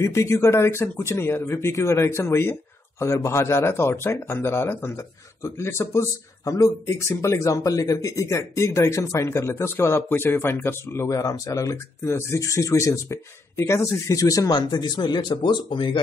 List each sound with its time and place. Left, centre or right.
0.0 s speech: left
14.5 s speech: left